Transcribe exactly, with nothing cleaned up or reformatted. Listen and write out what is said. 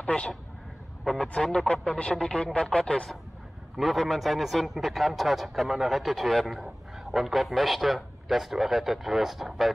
Nicht. Und mit Sünde kommt man nicht in die Gegenwart Gottes. Nur wenn man seine Sünden bekannt hat, kann man errettet werden. Und Gott möchte, dass du errettet wirst, weil